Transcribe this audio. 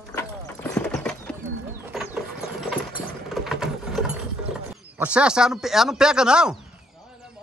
Ô César, ela não pega não?